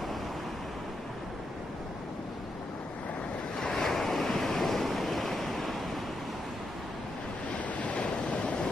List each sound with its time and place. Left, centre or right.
3.7 s waves: centre
7.5 s waves: left